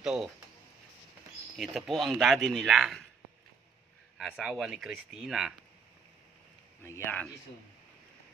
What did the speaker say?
Ito po ang daddy nila. Asawa ni Christina. Ayan. Jason.